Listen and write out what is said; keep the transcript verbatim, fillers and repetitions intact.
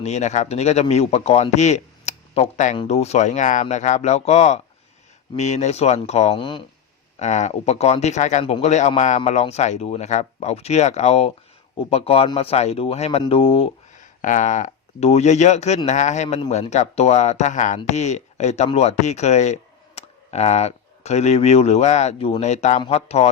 นี้นะครับ ตัวนี้ก็จะมีอุปกรณ์ที่ ตกแต่งดูสวยงามนะครับ แล้วก็ มีในส่วนของ อ่าอุปกรณ์ที่คล้ายกันผมก็เลยเอามามาลองใส่ดูนะครับ เอาเชือกเอาอุปกรณ์มาใส่ดูให้มันดู อ่าดูเยอะๆขึ้นนะฮะให้มันเหมือนกับตัวทหารที่เอ้ยตำรวจที่เคย อ่าเคยรีวิวหรือว่าอยู่ในตามฮอตทอ